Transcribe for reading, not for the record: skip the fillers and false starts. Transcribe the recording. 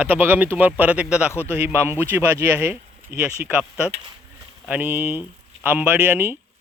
आता बघा, मी तुम्हाला परत एकदा दाखवतो. ही बांबूची भाजी आहे. ही अशी कापतात आणि आंबाडी आणि.